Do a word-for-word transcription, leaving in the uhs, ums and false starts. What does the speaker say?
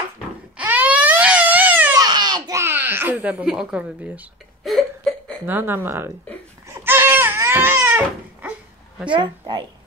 Matylda, bo mu oko wybijesz. No, namaluj. Właśnie. No, daj.